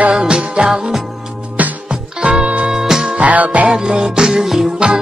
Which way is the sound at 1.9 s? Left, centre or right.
Right.